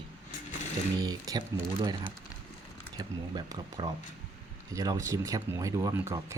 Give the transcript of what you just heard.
จะมีแคบหมูด้วยนะครับ แคบหมูแบบกรอบๆเดี๋ยวจะลองชิมแคบหมูให้ดูว่ามันกรอบแค่